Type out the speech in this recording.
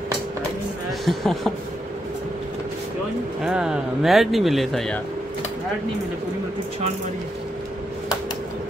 हाँ, मैट नहीं मिले था यार। मैट नहीं मिले, पूरी मार्केट छान मारी है।